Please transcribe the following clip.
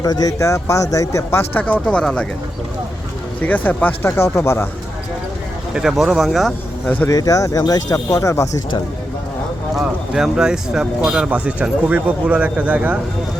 যেটা 5 যাইতে 5 টাকা অটো ভাড়া লাগে, ঠিক আছে, 5 টাকা অটো ভাড়া। এটা বড় ভাঙ্গা, সরি, এটা Demra staff quarter bus stand. Demra staff quarter bus stand খুবই পপুলার একটা জায়গা।